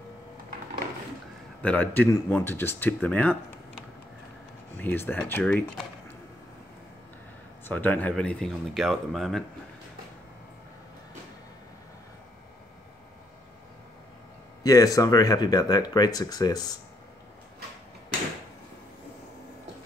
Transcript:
that I didn't want to just tip them out. And here's the hatchery. So I don't have anything on the go at the moment. Yeah, so I'm very happy about that. Great success.